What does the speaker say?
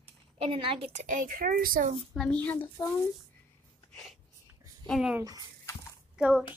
And then I get to egg her, so let me have the phone. And then go over.